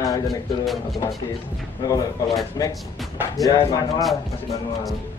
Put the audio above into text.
Kita naik turun otomatis. Nah, kalau X-Max dia manual. Masih manual.